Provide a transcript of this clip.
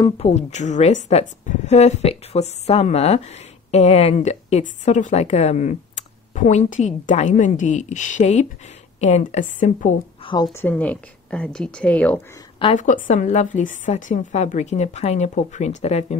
Simple dress that's perfect for summer, and it's sort of like a pointy diamondy shape and a simple halter neck detail. I've got some lovely satin fabric in a pineapple print that I've been